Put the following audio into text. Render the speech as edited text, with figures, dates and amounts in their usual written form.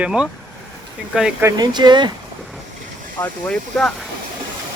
ఏమో. ఇంకా ఇక్కడి నుంచి అటువైపుగా.